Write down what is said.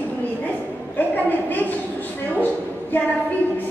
Δουλίδες έκανε δέηση στους θεούς για να φύγει.